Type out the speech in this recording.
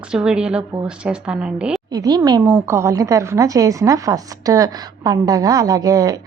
Next వీడియోలో post చేస్తానండి. ఇది మేము కాలనీ తరఫున చేసిన ఫస్ట్ పండగ. అలాగే.